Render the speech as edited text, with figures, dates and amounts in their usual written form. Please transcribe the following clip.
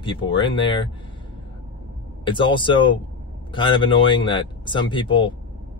People were in there. It's also kind of annoying that some people